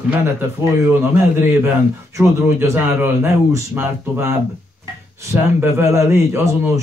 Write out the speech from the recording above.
Menete folyjon a medrében, sodródj az árral, ne ússz már tovább. Szembe vele légy azonos.